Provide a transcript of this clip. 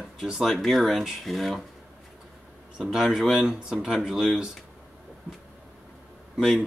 Just like GearWrench, you know. Sometimes you win, sometimes you lose. Main